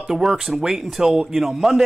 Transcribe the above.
The works and wait until, you know, Monday.